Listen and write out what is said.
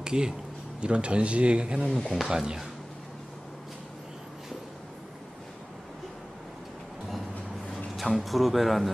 여기 이런 전시해 놓는 공간이야. 장프루베라는.